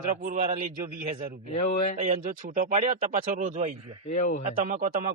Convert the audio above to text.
ચંદ્રપુર વાળા લઈ જો 20,000 રૂપિયા. એવું હે? તો એને જો છૂટો પાડ્યો તો પાછો રોજ આવી ગયો. એવું હે? તમે કહો.